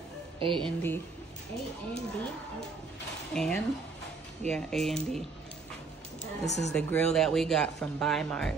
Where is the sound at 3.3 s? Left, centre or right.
Centre.